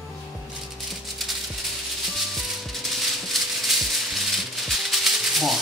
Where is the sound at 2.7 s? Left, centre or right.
Centre.